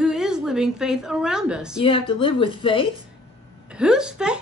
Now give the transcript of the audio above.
Who is living faith around us? You have to live with faith? Whose faith?